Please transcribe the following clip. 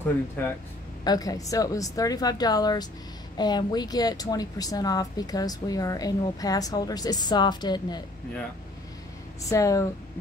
Including tax. Okay, so it was $35, and we get 20% off because we are annual pass holders. It's soft, isn't it? Yeah. So